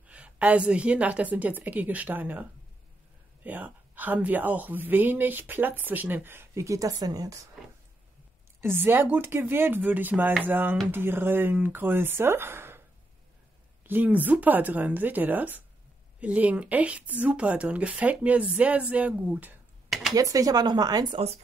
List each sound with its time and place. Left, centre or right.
0.0 s a woman's voice: right
3.4 s speech: right
6.5 s speech: right
8.5 s speech: right
13.8 s a woman's voice: right
19.9 s a sound: centre
20.2 s speech: right